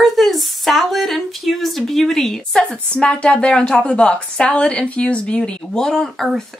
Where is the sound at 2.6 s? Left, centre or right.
Left.